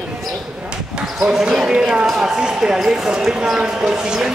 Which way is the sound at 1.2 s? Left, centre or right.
Centre.